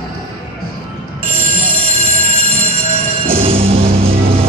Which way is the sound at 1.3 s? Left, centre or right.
Right.